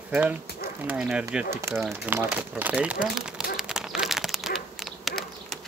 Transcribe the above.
Fel, una energetică, jumătate proteică.